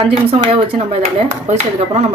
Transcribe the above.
5 நிமிஷம் வேக வச்சு நம்ம இதை அப்படியே கொதிச்சதுக்கப்புறம் நம்ம.